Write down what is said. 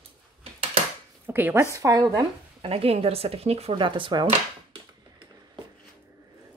Okay, let's file them. And again, there's a technique for that as well.